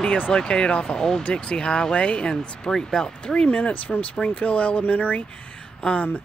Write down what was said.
Is located off of Old Dixie Highway and about 3 minutes from Springfield Elementary.